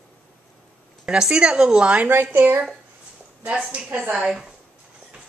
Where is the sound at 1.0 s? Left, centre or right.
Centre.